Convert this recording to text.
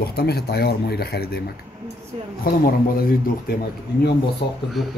دوخته می‌شه تیار، ما ایره خریدیم. خود ما رو بعد از این دوختیم. اینی هم با ساخت دوخت.